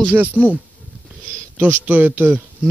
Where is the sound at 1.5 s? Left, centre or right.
Right.